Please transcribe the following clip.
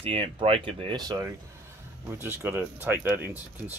Amp breaker there, so we've just got to take that into consideration.